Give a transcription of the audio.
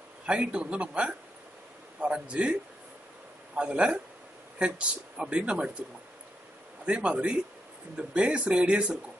Height வந்து நம்ம வரைஞ்சி அதில் ஹெச் அப்படின்னு நம்ம எடுத்துக்கணும். அதே மாதிரி இந்த பேஸ் ரேடியஸ் இருக்கும்.